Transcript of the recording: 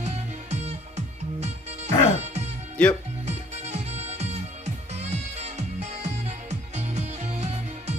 Yep.